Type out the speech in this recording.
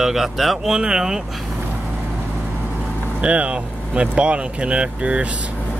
I got that one out. Now, my bottom connectors.